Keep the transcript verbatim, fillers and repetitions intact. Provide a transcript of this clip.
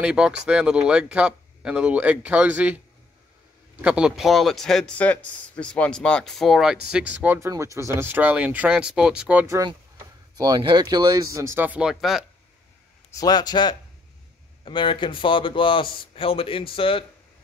Box there, the little egg cup and the little egg cozy. A couple of pilots' headsets. This one's marked four eight six Squadron, which was an Australian transport squadron, flying Hercules and stuff like that. Slouch hat, American fiberglass helmet insert.